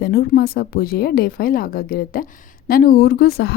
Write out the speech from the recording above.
ಧನುರ್ಮಾಸ ಪೂಜೆಯ ಡೇ 5 ಆಗಾಗಿರುತ್ತೆ. ನಾನು ಊರಿಗೂ ಸಹ.